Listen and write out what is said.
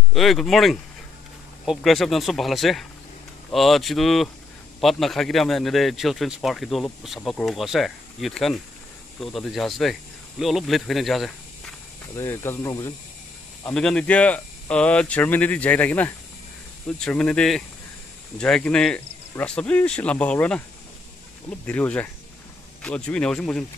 Hey, good morning. Hope guys, apni khan sob bhal ase. Aji tu bhat nakha kene ami yate Children's Park etu olop sapha kuribo ase, youth khan. To tate ja ase de. Hoile olop late hoina ja ase. Tate cousin bro moi jun. Ami khan etia Germany te jai thaki na. To Germany te jai kene rasta bishi lamba hobo na. Olop deri hoi jai. To aji bi ena hoise moi jun.